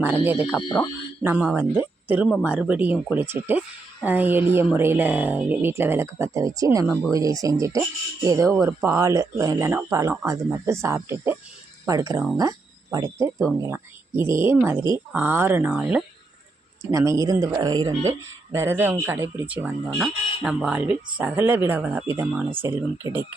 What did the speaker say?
மறைஞ்சதுக்கப்புறம் நம்ம வந்து திரும்ப மறுபடியும் குளிச்சுட்டு எளிய முறையில் வீட்டில் விளக்கு பற்ற வச்சு நம்ம பூஜை செஞ்சுட்டு ஏதோ ஒரு பால் இல்லைன்னா பழம் அது மட்டும் சாப்பிட்டுட்டு படுக்கிறவங்க படுத்து தூங்கிடலாம். இதே மாதிரி 6 நாள் நம்ம இருந்து இருந்து விரதம் கடைப்பிடிச்சி வந்தோம்னா நம் வாழ்வில் சகல விதமான செல்வம் கிடைக்கும்.